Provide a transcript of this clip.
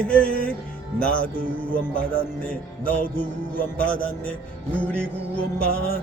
나 구원받았네, 너 구원받았네, 우리 구원받.